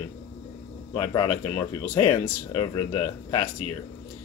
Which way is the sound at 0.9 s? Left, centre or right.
Centre.